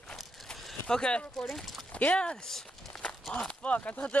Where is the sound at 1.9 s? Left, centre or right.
Left.